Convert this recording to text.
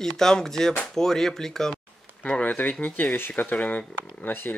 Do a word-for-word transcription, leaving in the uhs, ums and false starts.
И там, где по репликам. Мура, это ведь не те вещи, которые мы носили.